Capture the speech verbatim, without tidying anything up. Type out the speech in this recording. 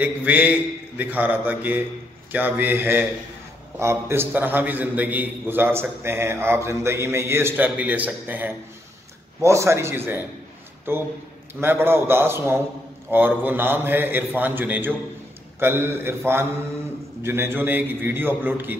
एक वे दिखा रहा था कि क्या वे है, आप इस तरह भी ज़िंदगी गुजार सकते हैं, आप ज़िंदगी में ये स्टेप भी ले सकते हैं, बहुत सारी चीज़ें हैं। तो मैं बड़ा उदास हुआ हूँ और वो नाम है इरफान जुनेजो। कल इरफान जुनेजो ने एक वीडियो अपलोड की।